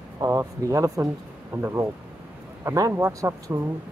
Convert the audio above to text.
Of the elephant and the rope. A man walks up to